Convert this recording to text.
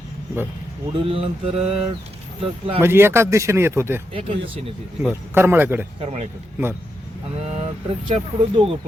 उडवल्यानंतर ट्रकला म्हणजे एकाच दिशेने येत होते? एकाच दिशेने येते. बरं, करमाळ्याकडे. करमाळ्याकडे. आणि ट्रकच्या पुढे दोघं.